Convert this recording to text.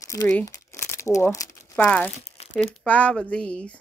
3, 4, 5. There's 5 of these.